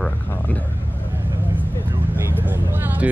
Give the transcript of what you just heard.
Khan.